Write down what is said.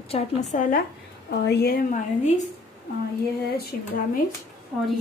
चाट मसाला, और ये है मायोनीज, ये है शिमला मिर्च और।